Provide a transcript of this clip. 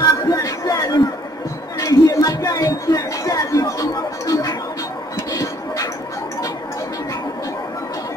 Past 7. I ain't here like I ain't that savage.